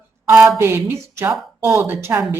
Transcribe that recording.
AB'miz çap, O da çember.